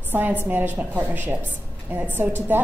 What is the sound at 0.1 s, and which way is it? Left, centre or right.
A woman's voice, right.